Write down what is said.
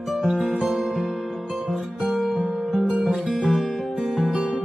(no speech)